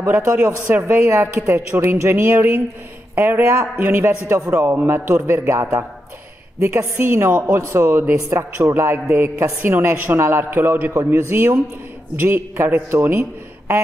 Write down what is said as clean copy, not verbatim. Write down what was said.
Laboratory of Survey Architecture Engineering Area, University of Rome, Tor Vergata. The Cassino, also the structure like the Cassino National Archaeological Museum, G. Carrettoni,